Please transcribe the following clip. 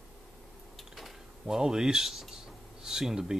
Well, these seem to be